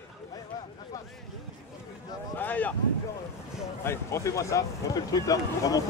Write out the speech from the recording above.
Allez, là. Allez, refais-moi ça, refais le truc là, remonte.